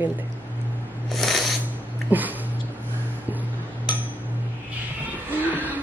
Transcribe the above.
Gente.